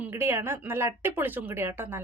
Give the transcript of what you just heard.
ചുങ്കിടിയാണ്, നല്ല അടിപൊളി ചുങ്കിടിയാട്ടോ.